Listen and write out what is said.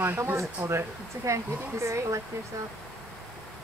Come on. Hold it. It's okay. You're doing great. Just collect yourself.